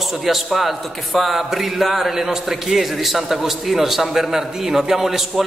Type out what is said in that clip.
Di asfalto che fa brillare le nostre chiese di Sant'Agostino, San Bernardino, abbiamo le scuole.